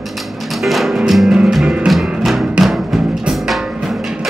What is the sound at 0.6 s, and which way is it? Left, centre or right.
Music, centre.